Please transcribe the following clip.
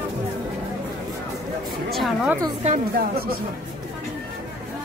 抢了就是搿味道，谢谢。